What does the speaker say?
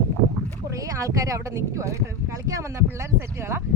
കുറേ ആൾക്കാർ അവിടെ നിൽക്കുവാ കേട്ടോ. കളിക്കാൻ വന്ന പിള്ളേർ സെറ്റുകളാ.